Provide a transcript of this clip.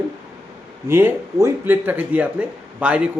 নিয়ে ওই প্লেটটাকে দিয়ে আপনি বাইরে।